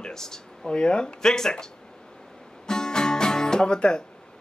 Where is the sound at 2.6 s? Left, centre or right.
Centre.